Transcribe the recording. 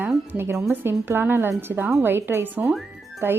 இன்றைக்கி ரொம்ப சிம்பிளான லஞ்சு தான். ஒயிட் ரைஸும் தயிர்.